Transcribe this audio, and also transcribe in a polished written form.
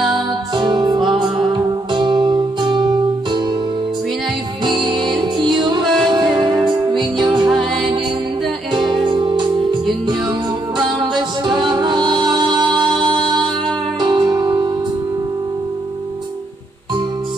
Too far. When I feel you are there, when your hand in the air, you know from the start.